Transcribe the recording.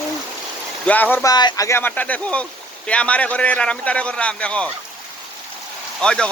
দোয়া করবায়, আগে আমারটা দেখো, তে আমারে করে আর আমি তারে করলাম, দেখো। ওই দেখো।